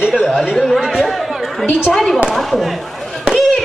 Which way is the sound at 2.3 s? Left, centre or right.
Centre.